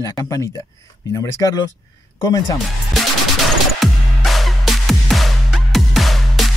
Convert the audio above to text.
La campanita. Mi nombre es Carlos, comenzamos.